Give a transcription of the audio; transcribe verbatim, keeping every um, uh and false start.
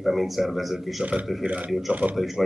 Mint szervezők és a Petőfi Rádió csapata is.